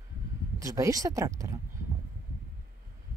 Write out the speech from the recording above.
Ты же боишься трактора?